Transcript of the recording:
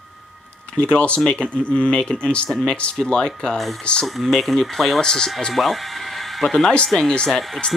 You could also make an instant mix if you'd like. You can make a new playlist as well. But the nice thing is that it's